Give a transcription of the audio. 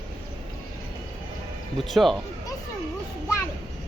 বুঝছো? এটা সবুজ গাড়ি।